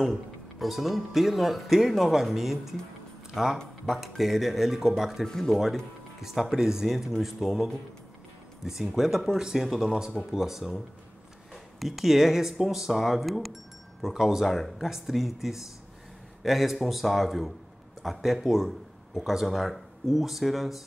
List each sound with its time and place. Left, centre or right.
0.6 s speech: centre
5.2 s speech: centre
6.2 s speech: centre
14.4 s speech: centre